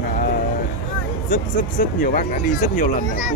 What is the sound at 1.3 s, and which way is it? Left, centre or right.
Speech, left.